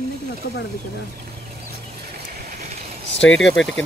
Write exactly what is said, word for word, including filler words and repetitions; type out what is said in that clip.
నొక్కబడదు కదా. స్ట్రైట్గా పెట్టి.